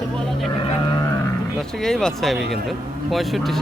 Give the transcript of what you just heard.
দর্শক, এই বাচ্চা আমি কিন্তু 65।